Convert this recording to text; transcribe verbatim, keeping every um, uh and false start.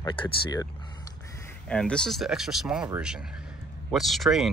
I could see it. And this is the extra small version. What's strange